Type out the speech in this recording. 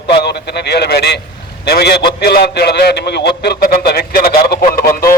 ಆಗೋ ರೀತಿಯಲ್ಲಿ ಹೇಳಬೇಡಿ. ನಿಮಗೆ ಗೊತ್ತಿಲ್ಲ ಅಂತ ಹೇಳಿದ್ರೆ ನಿಮಗೆ ಗೊತ್ತಿರ್ತಕ್ಕಂಥ ವ್ಯಕ್ತಿಯನ್ನು ಕರೆದುಕೊಂಡು ಬಂದು.